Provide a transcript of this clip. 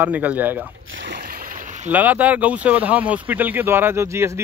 निकल जाएगा। लगातार गौ सेवाधाम हॉस्पिटल के द्वारा जो जीएसडी